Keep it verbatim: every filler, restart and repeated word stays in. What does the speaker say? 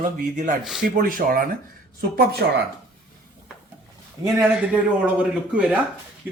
വീതിയുള്ള അടിപൊളി ഷോളാണ്, സൂപ്പർ ഷോളാണ്. ഇങ്ങനെയാണ് ഇതിന്റെ ഒരു all over look വരിക.